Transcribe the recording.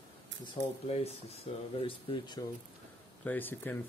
This whole place is a very spiritual place. You can